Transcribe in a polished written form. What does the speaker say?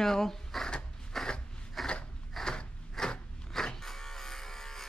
No.